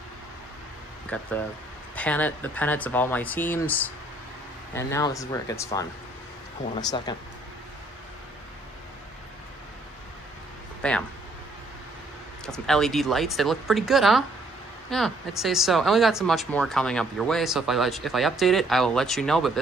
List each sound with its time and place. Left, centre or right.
1.1 s speech: centre
7.1 s speech: centre
10.8 s speech: centre
12.4 s speech: centre